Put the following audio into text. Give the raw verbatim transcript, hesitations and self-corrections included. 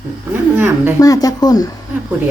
งามๆเด้ มาจักคน มาผู้เดียว